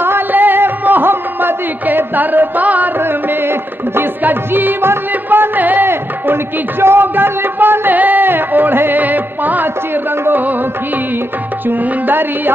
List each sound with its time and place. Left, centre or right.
0.0 s a sound: right
3.0 s music: right
4.2 s speech: right
5.9 s speech: right